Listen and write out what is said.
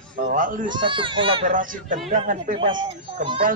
Melalui satu kolaborasi tendangan bebas kembali.